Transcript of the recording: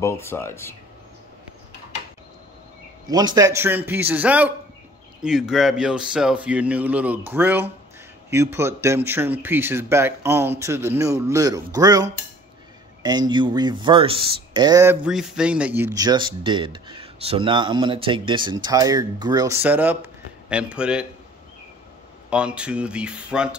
Both sides. Once that trim piece is out, you grab yourself your new little grill. You put them trim pieces back onto the new little grill, and you reverse everything that you just did. So now I'm going to take this entire grill setup and put it onto the front.